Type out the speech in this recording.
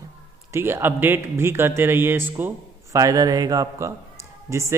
ठीक है, अपडेट भी करते रहिए इसको, फ़ायदा रहेगा आपका, जिससे।